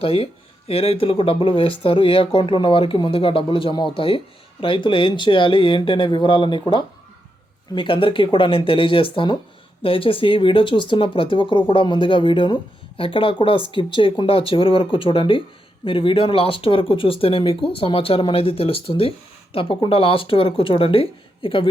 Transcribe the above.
ఏ రైతులకు డబ్బులు వేస్తారు, ఏ అకౌంట్లో ఉన్న వారికి ముందుగా డబ్బులు జమ అవుతాయి, రైతులు ఏం చేయాలి ఏంటి అనే వివరాలన్నీ కూడా మీకు అందరికీ కూడా నేను తెలియజేస్తాను. దయచేసి ఈ వీడియో చూస్తున్న ప్రతి ఒక్కరూ కూడా ముందుగా వీడియోను ఎక్కడా కూడా స్కిప్ చేయకుండా చివరి వరకు చూడండి. మీరు వీడియోను లాస్ట్ వరకు చూస్తేనే మీకు సమాచారం అనేది తెలుస్తుంది. తప్పకుండా లాస్ట్ వరకు చూడండి. ఇక.